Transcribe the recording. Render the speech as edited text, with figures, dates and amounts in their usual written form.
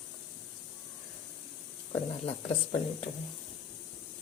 கொஞ்சம் நல்லா ப்ரெஸ் பண்ணி விட்டுருவோம்.